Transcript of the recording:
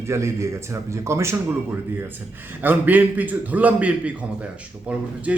জ্বালিয়ে দিয়ে গেছেন, আপনি যে কমিশনগুলো করে দিয়ে গেছেন, এখন বিএনপি ধরলাম বিএনপি ক্ষমতায় আসলো, পরবর্তী যে